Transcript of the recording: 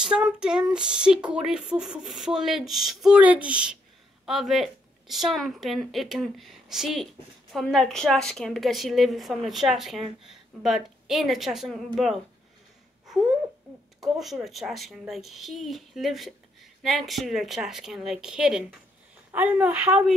Something secret footage of it, something it can see from the trash can, because he lived from the trash can, but in the trash can, bro, who goes to the trash can? Like, he lives next to the trash can, like hidden. I don't know how he